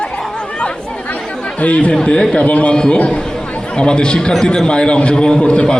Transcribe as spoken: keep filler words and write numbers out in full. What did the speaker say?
এই ইভেন্টে কেবলমাত্র আমাদের শিক্ষার্থীদের মায়েরা অংশগ্রহণ করতে পারে।